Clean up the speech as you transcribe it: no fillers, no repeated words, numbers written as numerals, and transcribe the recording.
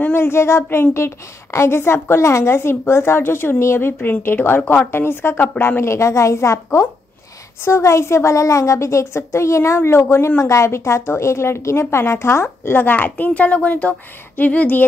में मिल जाएगा प्रिंटेड, जैसे आपको लहंगा सिंपल सा और जो चुन्नी है भी प्रिंटेड और कॉटन इसका कपड़ा मिलेगा गाइस आपको। सो गाइस ये वाला लहंगा भी देख सकते हो, ये ना लोगों ने मंगाया भी था, तो एक लड़की ने पहना था, लगाया, 3-4 लोगों ने तो रिव्यू दिए।